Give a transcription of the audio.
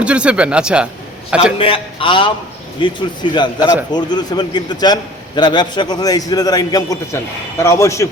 407, আচ্ছা আচ্ছা। সামনে আম লিচুর সিজন, যারা 407 কিনতে চান, যারা ব্যবসা করতে চান, এই সিজনে যারা ইনকাম করতে চান, তারা অবশ্যই।